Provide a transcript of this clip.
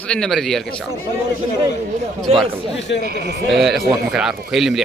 النمرة ديالك ان شاء الله. تبارك الله. الاخوان كما كتعرفوا كاين اللي مليح.